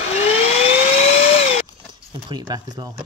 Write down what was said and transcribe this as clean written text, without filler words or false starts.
And putting it back as well.